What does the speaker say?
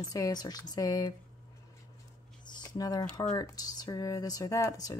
Save, search and save. Another heart, this or that, this or